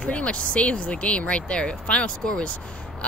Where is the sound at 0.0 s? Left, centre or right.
Left.